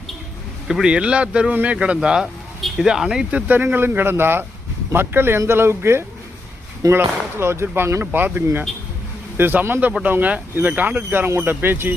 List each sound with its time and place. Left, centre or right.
0.7 s speech: centre
2.2 s vehicle: centre
2.8 s speech: centre
3.3 s speech: right